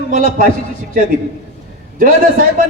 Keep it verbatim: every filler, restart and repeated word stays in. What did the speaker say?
मला फाशीची शिक्षा दिली. जज साहेबांनी.